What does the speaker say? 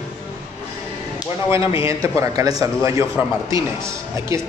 Buena, buena mi gente, por acá les saluda Jofra Martínez. Aquí